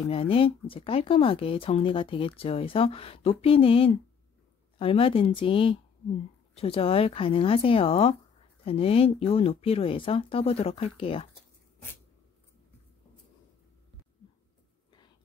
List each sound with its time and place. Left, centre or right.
0.1 s speech: left